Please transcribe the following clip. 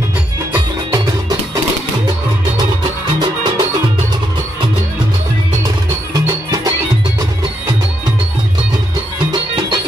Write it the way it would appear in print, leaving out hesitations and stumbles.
(no speech)